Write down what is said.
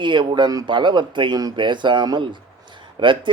உடன் பலவற்றையும் பேசாமல்.